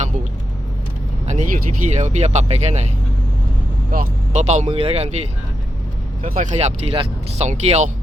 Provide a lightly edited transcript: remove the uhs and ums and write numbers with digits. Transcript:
Boost อันนี้อยู่ที่พี่แล้วว่าพี่จะปรับไปแค่ไหน ก็เบาๆมือแล้วกันพี่ ค่อยๆขยับทีละ2เกลียว